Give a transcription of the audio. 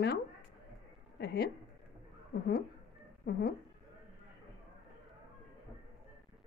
جماعة اهي. اهو اهو.